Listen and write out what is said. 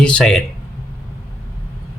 พิเศษ